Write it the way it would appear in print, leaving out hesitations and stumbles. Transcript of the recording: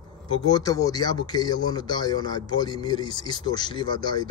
Pogotovo od jabuke, jer ono daje onaj bolji miris, isto šljiva daje.